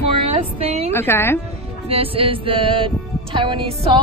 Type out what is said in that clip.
Morris thing. Okay. This is the Taiwanese salt.